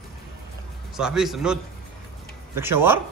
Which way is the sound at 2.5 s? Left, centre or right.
Centre.